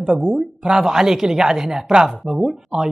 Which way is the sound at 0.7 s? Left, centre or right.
Centre.